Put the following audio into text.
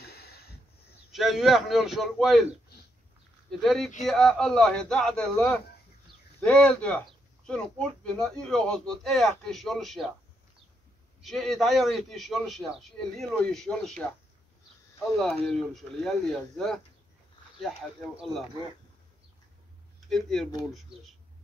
Шен йоьхна йолуш йолу ойла, и дерриге а АллахӀе дӀа а делла, Делан дуьхьа, цунна къурд а бина, и оьгӀазло тӀеяккха йиш йолушехь, шен и дӀаяхийта йиш йолушехь, шен и лело йиш йолушехь, АллахӀера йолуш йолу ял еза, тӀаьххьара тӀе АллахӀ боху, къинтӀера бовлуш берш.